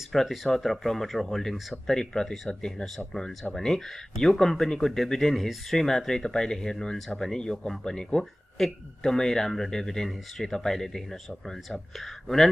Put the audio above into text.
प्रतिशत र promoter holding 70% देख्न सक्नुहुन्छ भने यो कम्पनीको डिभिडेन्ड हिस्ट्री मात्रै तपाईले हेर्नुहुन्छ भने यो कम्पनीको एकदमै राम्रो डिभिडेन्ड हिस्ट्री तपाईले देख्न सक्नुहुन्छ।